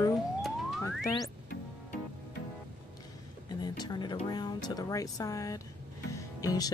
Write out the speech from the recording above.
Like that, and then turn it around to the right side, and you should